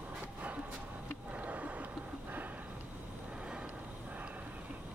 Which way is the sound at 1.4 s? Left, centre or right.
Right.